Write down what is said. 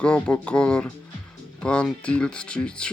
Gobo, kolor, pan, tilt, czyli 3.